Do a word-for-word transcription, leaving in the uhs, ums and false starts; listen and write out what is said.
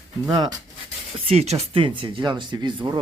На цій частинці діляночці від звороту.